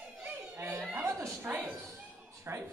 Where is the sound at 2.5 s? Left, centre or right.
Right.